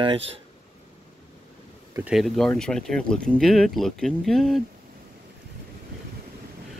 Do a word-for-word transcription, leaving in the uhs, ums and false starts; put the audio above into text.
Guys, potato gardens right there, looking good, looking good.